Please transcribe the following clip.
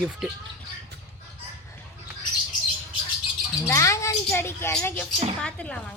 Gift. Longan செடிக்கு என்ன கிஃப்ட்னு பார்த்துடலாம் வாங்க.